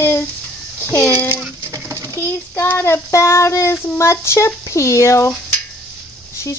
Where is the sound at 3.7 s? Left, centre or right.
Left.